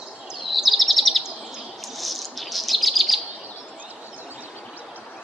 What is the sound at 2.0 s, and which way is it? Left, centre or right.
Chirp, centre.